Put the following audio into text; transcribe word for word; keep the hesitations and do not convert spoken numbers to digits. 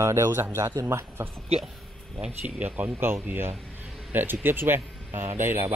Đều giảm giá tiền mặt và phụ kiện. Để anh chị có nhu cầu thì liên hệ trực tiếp giúp em. À, đây là.